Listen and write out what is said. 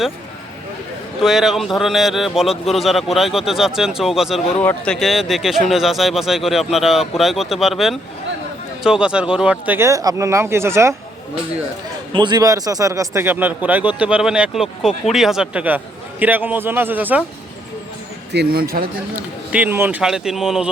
তো এরকম ধরনের বলদ গরু যারা ক্রয় করতে চাচ্ছেন, চৌগাছার গরুহাট থেকে দেখে শুনে যাচাই বাছাই করে আপনারা ক্রয় করতে পারবেন চৌগাছার গরুহাট থেকে। আপনার নাম কি চাচা? মুজিবার চাচার কাছ থেকে আপনার ক্রয় করতে পারবেন 1,20,000 টাকা। কীরকম ওজন আছে চাচা? 3 মণ, 3.5 মণ। 3 মণ, 3.5 মণ ওজন।